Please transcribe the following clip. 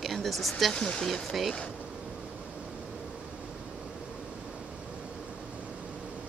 And this is definitely a fake.